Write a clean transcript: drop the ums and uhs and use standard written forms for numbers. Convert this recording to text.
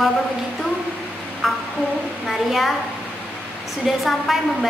Walaupun begitu, aku, Maria, sudah sampai.